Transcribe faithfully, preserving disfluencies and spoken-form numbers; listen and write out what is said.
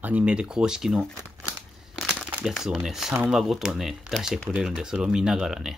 アニメで公式のやつをね、さんわごとね、出してくれるんで、それを見ながらね、